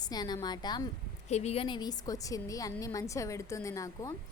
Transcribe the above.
అన్నమాట. హెవీగానే తీసుకొచ్చింది, అన్నీ మంచిగా పెడుతుంది నాకు.